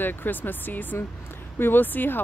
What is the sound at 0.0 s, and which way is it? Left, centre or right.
Speech, left.